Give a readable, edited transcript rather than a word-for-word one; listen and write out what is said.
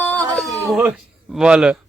বলো।